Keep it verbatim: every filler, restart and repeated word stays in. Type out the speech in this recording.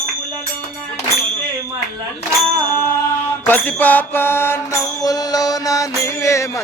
నవ్వులలోన నీవే మల్లన్నా. పసిపాప నవ్వుల్లోన నీవే.